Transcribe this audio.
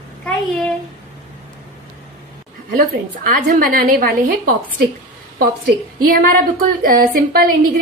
खाइए। Hello friends, आज हम बनाने वाले हैं पॉपस्टिक। पॉपस्टिक ये हमारा बिल्कुल सिंपल।